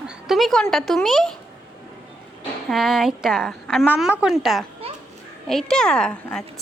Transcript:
তুমি কোনটা? তুমি? হ্যাঁ, এইটা। আর মাম্মা কোনটা? এইটা। আচ্ছা।